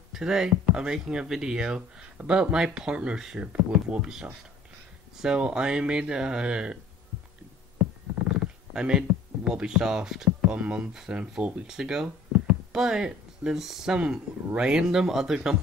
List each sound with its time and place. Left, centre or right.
0.1 s speech: centre
8.2 s a sound: centre
10.5 s speech: centre
11.1 s speech: right
11.6 s speech: centre